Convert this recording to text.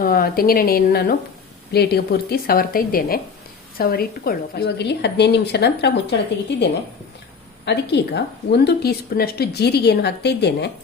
ತೆಂಗಿನೆಣ್ಣೆಯನ್ನು ನಾನು ಪ್ಲೇಟಿಗೆ ಪೂರ್ತಿ ಸವರ್ತಾ ಇದ್ದೇನೆ. ಸವರಿ ಇಟ್ಟುಕೊಳ್ಳುವ. ಇವಾಗ ಇಲ್ಲಿ 15 ನಿಮಿಷ ನಂತರ ಮುಚ್ಚಳ ತೆಗಿತಿದ್ದೇನೆ. ಅದಕ್ಕೀಗ 1 ಟೀ ಸ್ಪೂನಷ್ಟು ಜೀರಿಗೆಯನ್ನು ಹಾಕ್ತಾ ಇದ್ದೇನೆ.